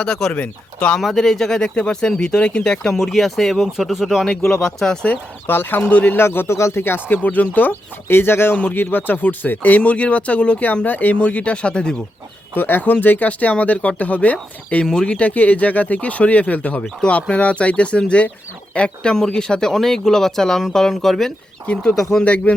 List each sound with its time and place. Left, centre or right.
0.0 s speech: centre
0.3 s speech: centre
0.9 s speech: centre
2.8 s speech: centre
4.3 s speech: centre
5.0 s speech: left
6.1 s speech: left; by 11.9 s centre
12.5 s speech: left
14.8 s speech: centre
22.2 s speech: centre